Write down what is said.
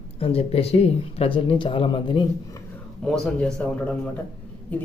అని చెప్పేసి ప్రజల్ని చాలామందిని మోసం చేస్తూ ఉంటాడు అనమాట. ఇది.